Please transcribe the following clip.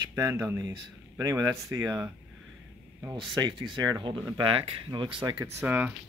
Bend on these. But anyway, that's the little safeties there to hold it in the back. And it looks like it's